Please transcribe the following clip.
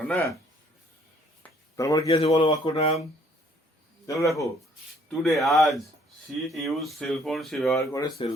না? তারপর কি আছে বলো বাক্যটা? চলো দেখো, টুডে আজ, she use cellphone, সে ব্যবহার করে সেল।